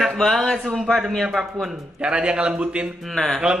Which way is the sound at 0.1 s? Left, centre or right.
Centre.